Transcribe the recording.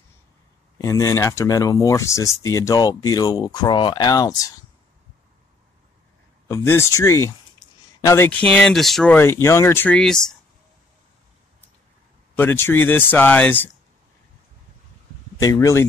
And then after metamorphosis, the adult beetle will crawl out of this tree. Now they can destroy younger trees, but a tree this size, they really